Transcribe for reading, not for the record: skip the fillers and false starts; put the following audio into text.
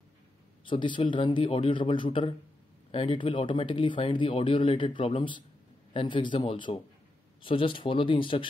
So this will run the audio troubleshooter and it will automatically find the audio related problems and fix them also. So just follow the instructions.